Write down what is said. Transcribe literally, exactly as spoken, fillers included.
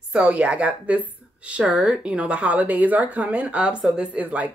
So yeah, I got this shirt. You know, the holidays are coming up. So this is like